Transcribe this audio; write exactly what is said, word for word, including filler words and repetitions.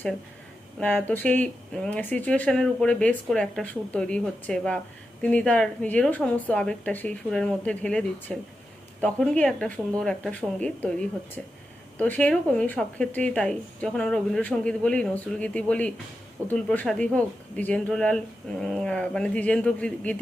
তো সেই সিচুয়েশানের উপরে বেস করে একটা সুর তৈরি হচ্ছে, বা তিনি তার নিজেরও সমস্ত আবেগটা সেই সুরের মধ্যে ঢেলে দিচ্ছেন, তখন গিয়ে একটা সুন্দর একটা সঙ্গীত তৈরি হচ্ছে। তো সেই রকমই সব ক্ষেত্রেই তাই, যখন আমরা রবীন্দ্রসঙ্গীত বলি, নজরুলগীতি বলি, অতুল প্রসাদই হোক, দ্বিজেন্দ্রলাল মানে দ্বিজেন্দ্র গীতি।